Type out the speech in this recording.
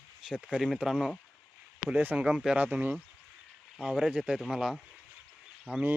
शेतकरी मित्रांनो, फुले संगम पेरा तुम्ही, आवरेज येतं आहे तुम्हाला. आम्ही.